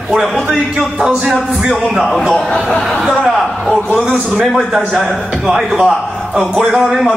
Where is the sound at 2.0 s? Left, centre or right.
Centre.